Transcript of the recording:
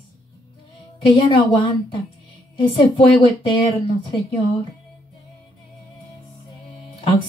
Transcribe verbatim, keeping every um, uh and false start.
que ya no aguantan ese fuego eterno, Señor.